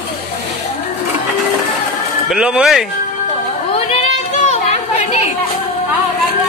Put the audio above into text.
Belum, woi. Udah dah tu. Apa ni?